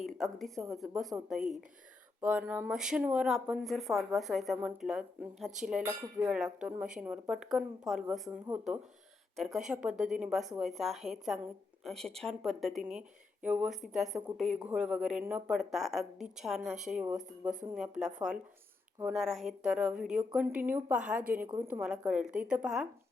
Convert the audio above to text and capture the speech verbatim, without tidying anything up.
अगदी सहज बसवता येईल. पण मशीनवर आपण जर फॉल बसवायचा म्हटलं, हातशिलाईला खूप वेळ लागतो, मशीनवर पटकन फॉल बसून होतो. तर कशा पद्धतीने बसवायचा आहे, चांग अशा छान पद्धतीने व्यवस्थित असं कुठेही घोळ वगैरे न पडता अगदी छान असे व्यवस्थित बसून आपला फॉल होणार आहे. तर व्हिडिओ कंटिन्यू पहा जेणेकरून तुम्हाला कळेल. तर इथं पहा.